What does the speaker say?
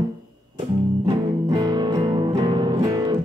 (no speech)